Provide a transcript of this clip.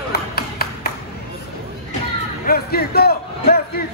Mosquito! Mosquito!